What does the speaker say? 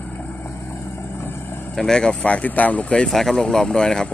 จังใดก็ฝากติดตามลูกเขยอีสานกับโลกล้อมด้วยนะครับ